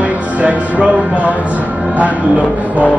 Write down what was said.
Sex robot and look for.